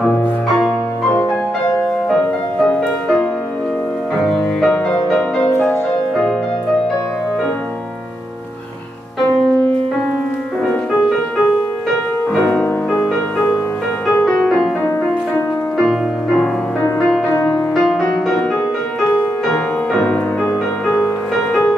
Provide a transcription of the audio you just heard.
(no speech)